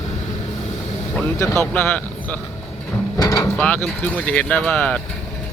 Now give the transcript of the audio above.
ฝนจะตกแล้วฮะก็ ฟ้าครึ้มๆก็จะเห็นได้ว่า